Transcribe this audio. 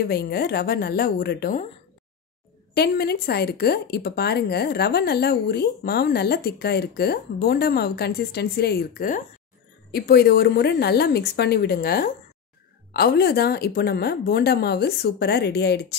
வைங்க, ரவை நல்லா ஊறட்டும். 10 மினிட்ஸ் ஆயிருக்கு. இப்போ பாருங்கள், ரவை நல்லா ஊறி மாவு நல்லா திக்காக இருக்குது. போண்டா மாவு கன்சிஸ்டன்சியில் இருக்குது. இப்போ இதை ஒரு முறை நல்லா மிக்ஸ் பண்ணி விடுங்க. அவ்வளோதான். இப்போ நம்ம போண்டா மாவு சூப்பராக ரெடி ஆயிடுச்சு.